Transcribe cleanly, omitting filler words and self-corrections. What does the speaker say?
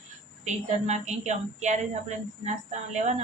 ફ્રીઝરમાં, કેમ કે અત્યારે જ આપણે નાસ્તામાં લેવાના.